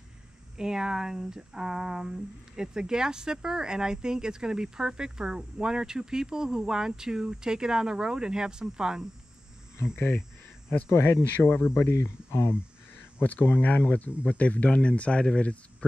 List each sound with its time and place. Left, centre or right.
0.6 s speech: centre
9.9 s speech: left
11.4 s speech: left
11.7 s speech: left
13.2 s speech: left